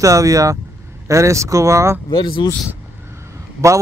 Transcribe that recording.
Octavia RS-ková versus.